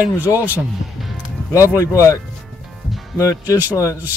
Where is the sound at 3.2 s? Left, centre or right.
Left.